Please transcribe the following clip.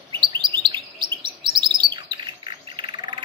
(no speech)